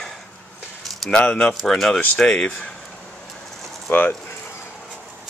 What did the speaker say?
Not enough for another stave, but.